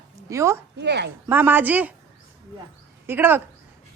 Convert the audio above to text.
येऊ मामाजी, इकडे बघ.